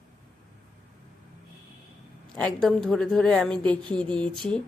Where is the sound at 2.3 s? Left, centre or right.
Centre.